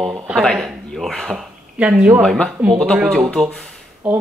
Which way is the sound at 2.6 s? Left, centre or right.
Right.